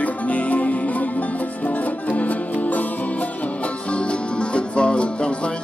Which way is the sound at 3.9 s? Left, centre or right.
Left.